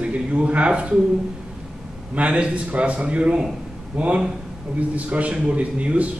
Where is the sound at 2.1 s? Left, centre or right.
Right.